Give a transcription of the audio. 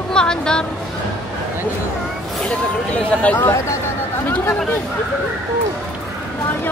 Umaandar. Ilan sa kahit lang. Medyo ka lang.